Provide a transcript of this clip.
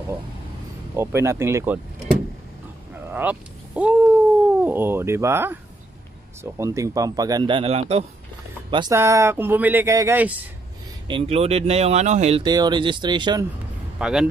Oh. Open natin likod. Up. Ooh, oh, di ba? So konting pampaganda na lang to. Basta kung bumili kayo guys, included na yung ano, LTO registration. Paganda.